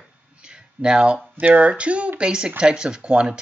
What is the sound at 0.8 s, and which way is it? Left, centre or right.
Speech, right.